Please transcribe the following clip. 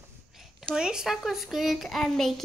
Tony Stark was good at making.